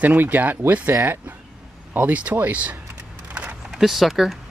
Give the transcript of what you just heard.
Then we got, with that, all these toys. This sucker.